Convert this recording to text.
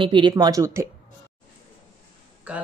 पीड़ित मौजूद थे।